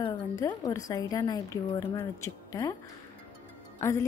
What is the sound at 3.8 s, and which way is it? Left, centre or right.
Speech, centre.